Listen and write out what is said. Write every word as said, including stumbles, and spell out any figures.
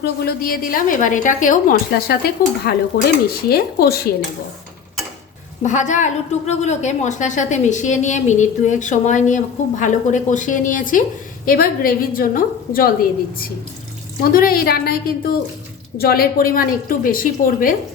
টুকরোগুলো দিয়ে দিলাম। এবার এটাকেও মশলার সাথে খুব ভালো করে মিশিয়ে কষিয়ে নেব। ভাজা আলুর টুকরোগুলোকে মশলার সাথে মিশিয়ে নিয়ে মিনিট দুয়েক সময় নিয়ে খুব ভালো করে কষিয়ে নিয়েছি। এবার গ্রেভির জন্য জল দিয়ে দিচ্ছি। বন্ধুরা, এই রান্নায় কিন্তু জলের পরিমাণ একটু বেশি পড়বে।